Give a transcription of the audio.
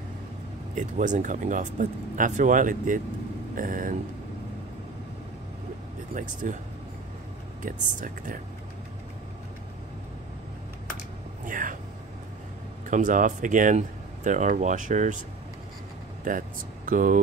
It wasn't coming off, but after a while it did, and it likes to get stuck there. Yeah, comes off. Again, there are washers that go.